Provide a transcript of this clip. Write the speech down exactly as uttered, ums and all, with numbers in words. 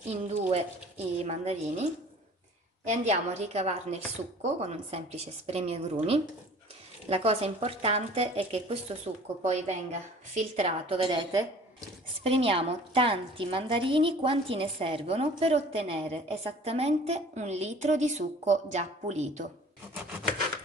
In due i mandarini e andiamo a ricavarne il succo con un semplice spremiagrumi. La cosa importante è che questo succo poi venga filtrato, vedete? Spremiamo tanti mandarini quanti ne servono per ottenere esattamente un litro di succo già pulito.